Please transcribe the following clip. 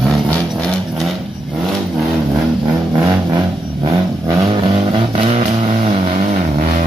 (no speech)